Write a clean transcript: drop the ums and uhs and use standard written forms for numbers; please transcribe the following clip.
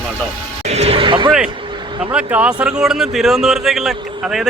കേട്ടോ. അപ്പോഴേ നമ്മളെ കാസർഗോഡ് നിന്ന് തിരുവനന്തപുരത്തേക്കുള്ള, അതായത്